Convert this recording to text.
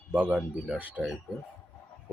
বাগান বিলাস টাইপের।